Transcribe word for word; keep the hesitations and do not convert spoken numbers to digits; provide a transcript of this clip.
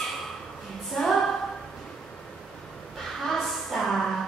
It's a pasta.